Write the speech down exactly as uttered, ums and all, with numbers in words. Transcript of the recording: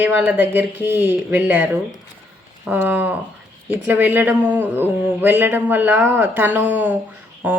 వాళ్ళ దగ్గరికి వెళ్ళారు. ఇట్లా వెళ్ళడము వెళ్ళడం వల్ల తను.